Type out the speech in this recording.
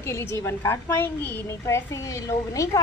अकेली जीवन काट पाएंगी, नहीं तो ऐसे लोग नहीं काट।